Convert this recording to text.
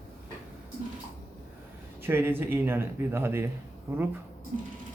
KLC iynəni bir daha deyək, vurub.